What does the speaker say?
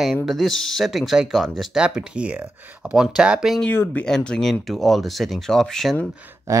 This settings icon, just tap it here. Upon tapping, you'd be entering into all the settings option.